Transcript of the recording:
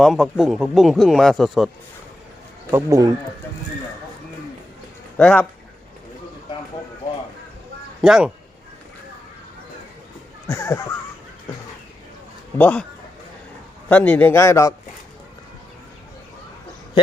อมผักบุ้งผักบุ้งเพิ่งมาสดๆผักบุ้ง นะครับ ยัง บ่ ท่านนี่ได้ง่ายดอก